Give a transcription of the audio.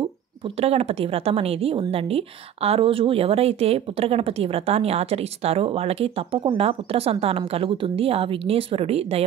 పుత్రగణపతి వ్రతం అనేది ఉందండి. ఆ రోజు ఎవరైతే పుత్రగణపతి వ్రతాన్ని ఆచరిస్తారో వాళ్ళకి తప్పకుండా పుత్ర సంతానం కలుగుతుంది ఆ విఘ్నేశ్వరుడి దయ.